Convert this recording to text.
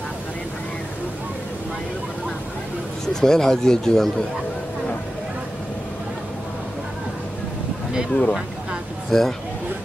Ismaaciil Xaajiya joogaanba. Ya.